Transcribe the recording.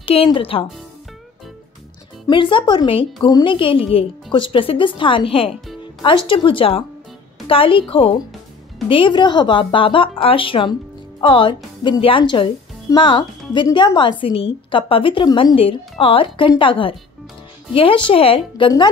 केंद्र था। मिर्जापुर में घूमने के लिए कुछ प्रसिद्ध स्थान हैं अष्टभुजा, काली खो, देवरहवा बाबा आश्रम और विंध्याचल माँ विंध्यवासिनी का पवित्र मंदिर और घंटाघर। यह शहर गंगा